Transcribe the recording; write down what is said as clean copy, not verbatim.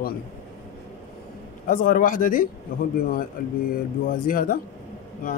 أصغر واحدة دي اللي هو اللي بيوازيها ده.